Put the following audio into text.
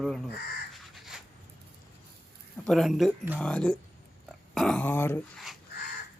അപ്പോൾ 2, 4, 6.